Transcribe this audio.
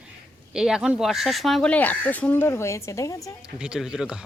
এই এখন বর্ষার সময় বলে এত সুন্দর হয়েছে, দেখেছে? ভিতরে ভিতরে।